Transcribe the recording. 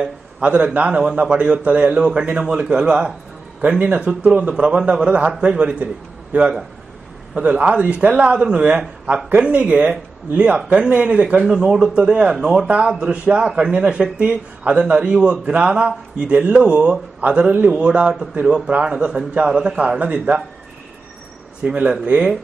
ಅದರ ಜ್ಞಾನವನ್ನು ಪಡೆಯುತ್ತದೆ. ಎಲ್ಲವೂ ಕಣ್ಣಿನ ಮೂಲಕ ಅಲ್ವಾ? ಕಣ್ಣಿನ ಸುತ್ತಲೂ ಒಂದು ಪ್ರಬಂಧ ಬರೆದು 10 ಪೇಜ್ ಬರೀತೀರಿ ಇವಾಗ ಮೊದಲು. ಆದರೆ ಇಷ್ಟೆಲ್ಲ ಆದ್ರೂ ಆ ಕಣ್ಣಿಗೆ ಆ ಕಣ್ಣೇನಿದೆ, ಕಣ್ಣು ನೋಡುತ್ತದೆ, ಆ ನೋಟ, ದೃಶ್ಯ, ಕಣ್ಣಿನ ಶಕ್ತಿ, ಅದನ್ನು ಅರಿಯುವ ಜ್ಞಾನ, ಇದೆಲ್ಲವೂ ಅದರಲ್ಲಿ ಓಡಾಡುತ್ತಿರುವ ಪ್ರಾಣದ ಸಂಚಾರದ ಕಾರಣದಿಂದ. ಸಿಮಿಲರ್ಲಿ.